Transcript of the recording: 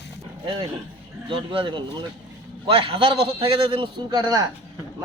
এই দেখুন জটগুলো দেখুন, মানে কয় হাজার বছর থেকে যে চুল কাটে না।